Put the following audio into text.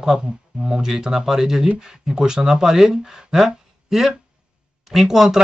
Com a mão direita na parede ali, encostando na parede, né? E encontrar.